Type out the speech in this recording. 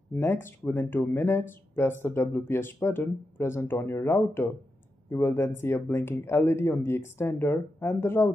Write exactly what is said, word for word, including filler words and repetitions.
Next, within two minutes, press the W P S button present on your router. You will then see a blinking L E D on the extender and the router.